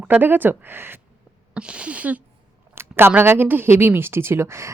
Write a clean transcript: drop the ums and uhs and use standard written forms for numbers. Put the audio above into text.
মুখটা দেখেছো? কামরাঙা কিন্তু হেভি মিষ্টি ছিল।